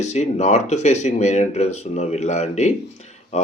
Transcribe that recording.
North facing main entrance ఉన్న villa అండి.